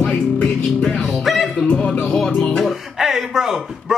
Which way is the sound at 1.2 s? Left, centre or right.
Centre.